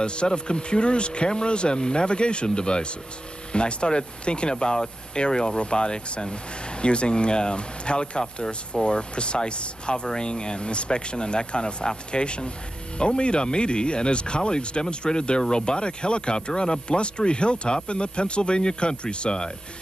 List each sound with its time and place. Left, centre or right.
0.0 s speech: left